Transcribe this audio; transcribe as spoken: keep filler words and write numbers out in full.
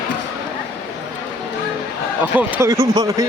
Oh, tayo.